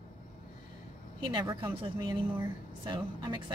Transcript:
He never comes with me anymore, so I'm excited.